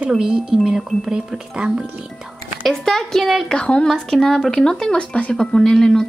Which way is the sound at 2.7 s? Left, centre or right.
Centre.